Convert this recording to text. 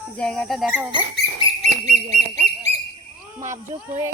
জায়গাটা দেখা বাবা, এই যে জায়গাটা মাপজোক হয়ে।